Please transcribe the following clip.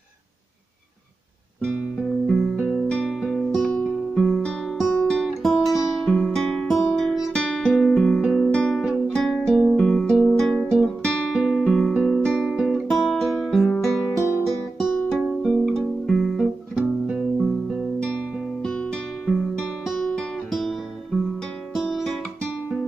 (no speech)